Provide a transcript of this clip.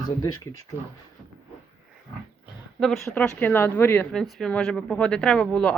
Задишки чи що. Добре, що трошки на дворі, в принципі, може би погоди треба було.